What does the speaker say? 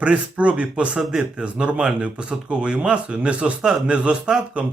При спробі посадити з нормальною посадковою масою, не з остатком.